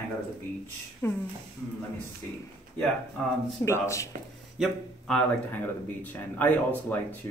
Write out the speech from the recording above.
Hang out at the beach. Let me see. Yeah, it's Beach. Yep, I like to hang out at the beach, and I also like to.